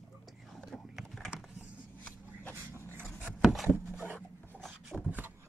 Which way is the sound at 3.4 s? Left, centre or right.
Centre.